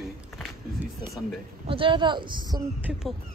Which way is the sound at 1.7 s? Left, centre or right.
Centre.